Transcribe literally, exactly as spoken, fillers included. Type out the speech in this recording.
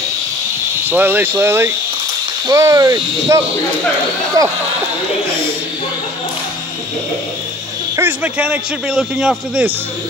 Slowly, slowly. Whoa! Stop! Stop! Whose mechanic should be looking after this?